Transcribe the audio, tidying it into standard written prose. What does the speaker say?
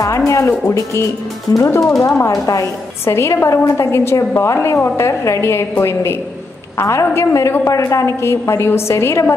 ధాన్యాలు ఉడికి మృదువుగా మారుతాయి. శరీర బరువును తగ్గించే barley water ready అయిపోయింది. ఆరోగ్యం మెరుగుపడటానికి మరియు శరీర